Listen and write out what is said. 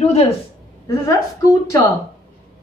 Do this. This is a scooter.